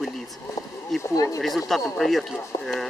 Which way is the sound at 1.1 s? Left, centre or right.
Left.